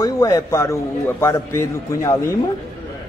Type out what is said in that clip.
É para Pedro Cunha Lima.